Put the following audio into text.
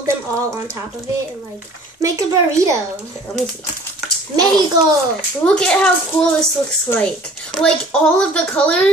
Them all on top of it and like make a burrito. Okay, let me see. Mexico! Look at how cool this looks like. Like all of the colors.